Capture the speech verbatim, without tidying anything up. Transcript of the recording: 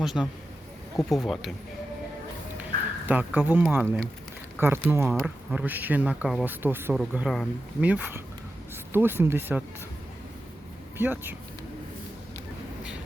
Можна купувати. Так, кавомани. Карт Нуар, розчинна кава сто сорок грамів, сто сімдесят п'ять.